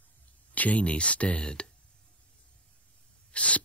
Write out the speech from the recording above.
Janie stared.